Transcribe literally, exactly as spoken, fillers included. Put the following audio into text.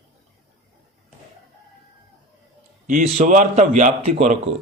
ఈ సువార్త వ్యాప్తి కొరకు.